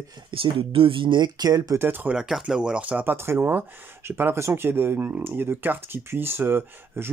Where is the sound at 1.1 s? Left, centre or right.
Right.